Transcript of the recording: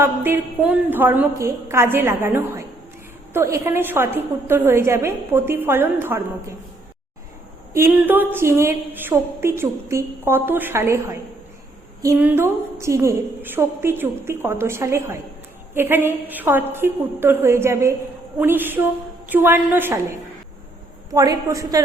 শব্দের কোন ধর্মকে কাজে লাগানো হয়? তো এখানে সঠিক উত্তর হয়ে যাবে প্রতিফলন ধর্মকে। ইন্দো চীনের শক্তি চুক্তি কত সালে হয়? ইন্দো চীনের শক্তি চুক্তি কত সালে হয়? এখানে সঠিক উত্তর হয়ে যাবে 1954 সালে। পরের প্রশ্নটা।